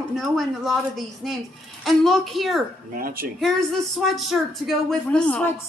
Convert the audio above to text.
Know a lot of these names. And look here. Matching. Here's the sweatshirt to go with the sweat.